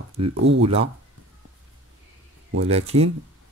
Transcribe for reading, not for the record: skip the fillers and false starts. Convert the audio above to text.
الأولى، ولكن.